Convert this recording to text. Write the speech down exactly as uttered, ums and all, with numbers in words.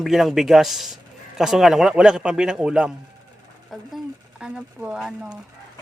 Bili ng bigas. Kaso nga lang, wala, wala kang pambili ng ulam. Pag ano po, ano,